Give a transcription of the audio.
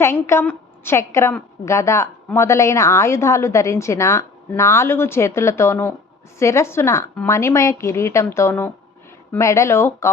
శంఖం, చక్రం, గద మొదలైన ఆయుధాలు ధరించిన నాలుగు చేతులతోనూ, శిరస్సున మణిమయ కిరీటంతోనూ, మెడలో.